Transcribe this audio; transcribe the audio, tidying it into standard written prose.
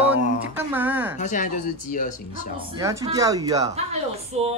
你在干嘛？他现在就是饥饿行销。你要去钓鱼啊？他还有说。